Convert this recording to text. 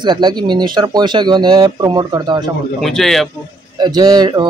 घातला की मिनिस्टर पयशे घेवन हे प्रमोट करता अशें म्हणटा. खंयचे एप? जे.